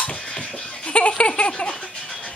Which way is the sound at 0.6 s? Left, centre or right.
Left.